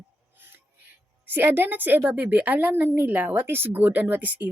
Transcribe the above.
Si Adan at si Eva, bebe, alam na nila what is good and what is evil.